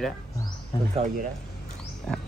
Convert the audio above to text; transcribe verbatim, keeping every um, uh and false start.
Đó. Từ từ vậy đó.